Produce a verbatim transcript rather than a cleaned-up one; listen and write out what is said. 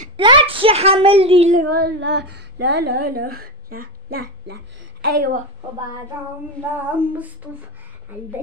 لا تشي حملني، لا لا لا لا لا لا لا لا. أيوه، وبعد عم عم مصطفى.